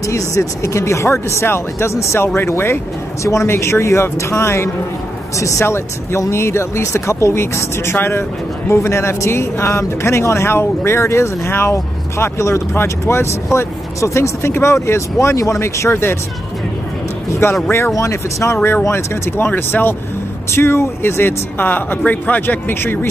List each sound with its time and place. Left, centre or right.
0.0 s speech: left
17.6 s speech: left
17.9 s speech: left